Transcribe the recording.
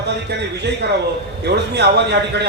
मताधिक्याने विजयी करावं, एवढंच मी आव्हान या ठिकाणी.